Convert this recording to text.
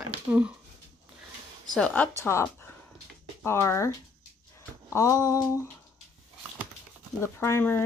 So up top are all the primer.